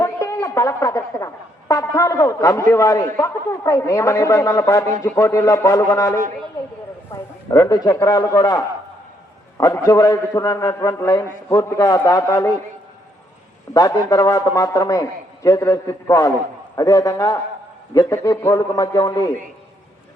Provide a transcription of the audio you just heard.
పొట్టేళ్ల బల ప్రదర్శన 14వ కమిటీ వారి ఒకటో ప్రైజ్ నియమ నిబంధనలు పాటించి పోటీల్లో పాల్గొనాలి. 25,000 రూపాయలు. రెండు చక్రాలు కూడా అటు చివర ఇటు చివర లైన్స్ పూర్తిగా దాటాలి. దాటిన తర్వాత మాత్రమే చేతులు తిప్పుకోవాలి. అదేవిధంగా గిత్తకి పోలుకు మధ్య ఉండి.